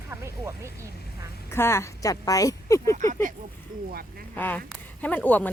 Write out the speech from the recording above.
ค่ะไม่อวบไม่อิ่มค่ะ ค่ะ จัดไป เราเอาแต่อวบๆนะคะ ค่ะ ให้มันอวบเหมือน